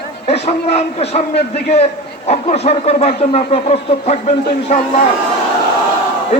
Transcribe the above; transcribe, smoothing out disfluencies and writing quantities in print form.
এই সংগ্রামকে সামনের দিকে অগ্রসর করবার জন্য আপনারা প্রস্তুত থাকবেন তো ইনশাআল্লাহ।